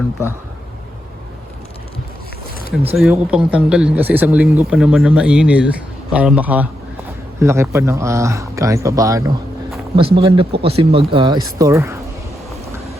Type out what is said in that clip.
Pa. And so ayoko pang tanggalin kasi isang linggo pa naman na mainit para makalaki pa ng kahit pa paano. Mas maganda po kasi mag store.